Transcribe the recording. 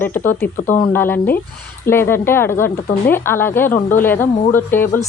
గరిటెతో తిప్పుతూ ఉండాలండి, లేదంటే అడుగంటుతుంది. అలాగే 2 లేదా 3 టేబుల్